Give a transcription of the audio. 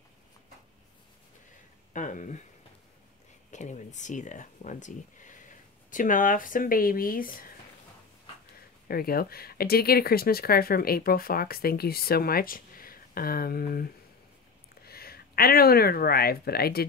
Can't even see the onesie. To mail off some babies. There we go. I did get a Christmas card from April Fox. Thank you so much. I don't know when it would arrive, but I did.